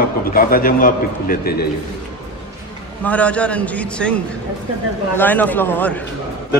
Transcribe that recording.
आपको बताता जाऊंगा, आप पिक लेते जाइए। Maharaja Ranjit Singh, Lion of Lahore.